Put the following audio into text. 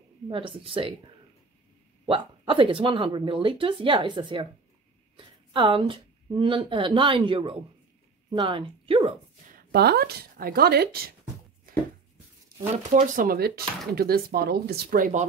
Where does it say? Well, I think it's 100 milliliters. Yeah, it says here. And €9. €9. But I got it. I'm gonna pour some of it into this bottle, this spray bottle.